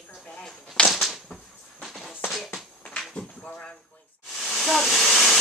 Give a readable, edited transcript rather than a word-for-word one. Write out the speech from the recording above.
Paper bag and a stick and go around going. Stop.